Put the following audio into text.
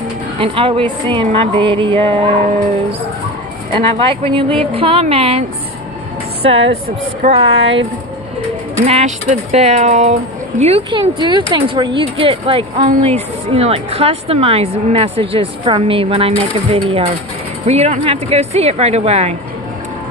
And always seeing my videos. And I like when you leave comments. So subscribe, mash the bell. You can do things where you get like only, you know, like customized messages from me when I make a video, where you don't have to go see it right away.